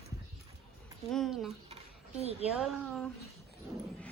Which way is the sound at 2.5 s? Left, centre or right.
Centre.